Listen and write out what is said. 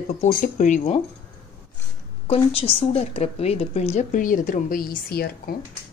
இப்போ போட்டு பிழிவோம். கொஞ்சம் சூடாக இருக்கிறப்பவே இதை பிழிஞ்சா பிழியறது ரொம்ப ஈஸியாக இருக்கும்.